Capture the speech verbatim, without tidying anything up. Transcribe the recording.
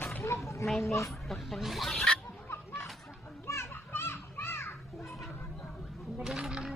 May nesto pa.